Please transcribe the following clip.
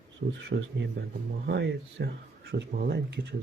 Тут щось ніби домагається, щось маленьке чи.